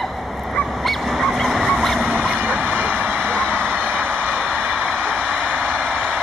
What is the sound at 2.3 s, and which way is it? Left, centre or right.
Vehicle, right.